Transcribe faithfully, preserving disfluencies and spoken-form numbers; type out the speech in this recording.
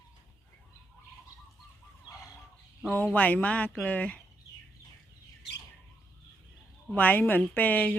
โอ้ไหวมากเลย ไหวเหมือนเป